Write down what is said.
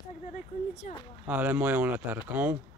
Tak daleko nie działa. Ale moją latarką.